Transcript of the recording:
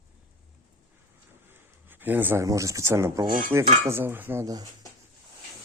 Я не знаю, може, спеціальну проволоку, як я казав, треба.